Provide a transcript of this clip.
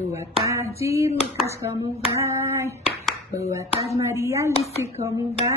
Boa tarde, Lucas, como vai? Boa tarde, Maria Alice, como vai?